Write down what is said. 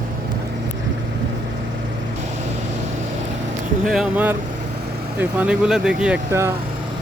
আসলে আমার এই পানিগুলো দেখি একটা।